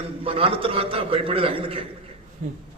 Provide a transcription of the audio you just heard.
మా నాన్న తర్వాత భయపడేది ఆయనకే.